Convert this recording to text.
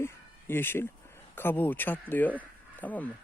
Yeşil kabuğu çatlıyor. Tamam mı?